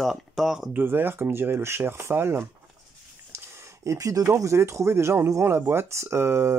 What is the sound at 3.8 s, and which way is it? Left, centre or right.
Speech, right.